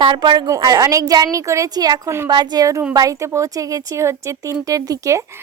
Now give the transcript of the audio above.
তারপর আর অনেক জার্নি করেছি, এখন বাজে রুম বাড়িতে পৌঁছে গেছি হচ্ছে 3টের দিকে।